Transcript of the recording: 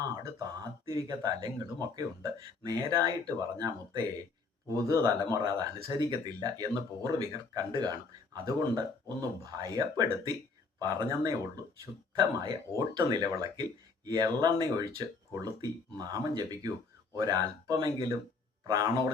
താത്വിക തലങ്ങളും ഒക്കെ ഉണ്ട്. നേരായിട്ട് പറഞ്ഞാൽ മുത്തേ, പുതുതലമുറ അത് അനുസരിക്കത്തില്ല എന്ന് പൂർവികർ കണ്ടു കാണും. അതുകൊണ്ട് ഒന്ന് ഭയപ്പെടുത്തി പറഞ്ഞെന്നേ ഉള്ളൂ. ശുദ്ധമായ ഓട്ട് നിലവിളക്കിൽ എള്ളെണ്ണ ഒഴിച്ച് കൊളുത്തി നാമം ജപിക്കൂ. ഒരല്പമെങ്കിലും പ്രാണോർജ.